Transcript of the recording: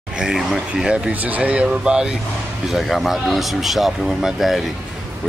Hey, Monkey Happy says, hey, everybody. He's like, I'm out doing some shopping with my daddy.